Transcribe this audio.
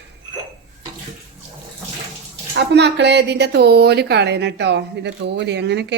അപ്പൊ മക്കളെ, ഇതിന്റെ തോല് കളയണം കേട്ടോ. ഇതിന്റെ തോല് എങ്ങനെയൊക്കെ.